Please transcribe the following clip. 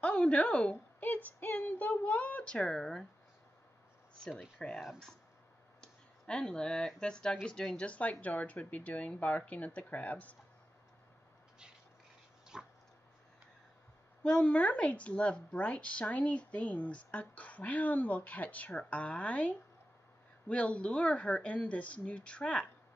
Oh no, it's in the water. Silly crabs. And look, this doggy's doing just like George would be doing, barking at the crabs. Well, mermaids love bright, shiny things. A crown will catch her eye. We'll lure her in this new trap.